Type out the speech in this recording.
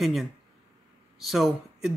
Opinion. So